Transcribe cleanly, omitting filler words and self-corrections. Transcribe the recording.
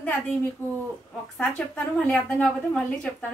అది మీకు ఒకసారి చెప్తాను, మళ్ళీ అర్థం కాకపోతే మళ్ళీ చెప్తాను.